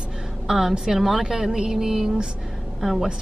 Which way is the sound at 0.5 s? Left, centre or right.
Centre.